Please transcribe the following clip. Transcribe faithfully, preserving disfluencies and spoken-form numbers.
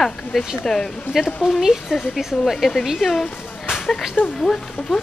Когда читаю. Где-то полмесяца я записывала это видео. Так что вот, вот.